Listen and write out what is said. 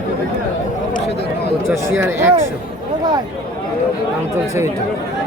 85 আর 100 দাম চলছে এইটা।